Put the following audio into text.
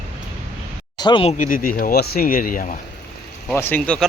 પાછળ મૂકી દીધી છે વોશિંગ એરિયામાં. વોશિંગ તો.